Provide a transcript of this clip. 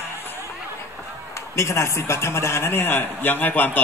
นี่ขนาดสิทธิ์บัตรธรรมดานะเนี่ยยังให้ความตอบ